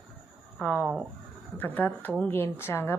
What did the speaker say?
இப்போ தான் தூங்கி எழுந்தாங்க.